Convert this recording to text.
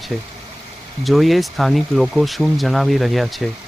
છે. જોઈએ સ્થાનિક લોકો શું જણાવી રહ્યા છે.